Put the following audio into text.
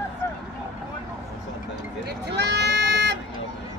Get to him!